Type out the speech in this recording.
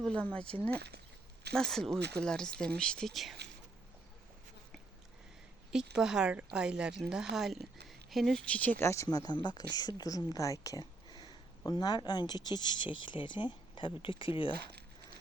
Bulamacını nasıl uygularız demiştik. İlkbahar aylarında henüz çiçek açmadan, bakın şu durumdayken, bunlar önceki çiçekleri tabi dökülüyor.